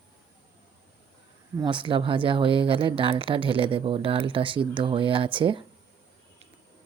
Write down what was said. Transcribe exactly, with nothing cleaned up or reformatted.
মশলা ভাজা হয়ে গেলে ডালটা ঢেলে দেব। ডালটা সিদ্ধ হয়ে আছে।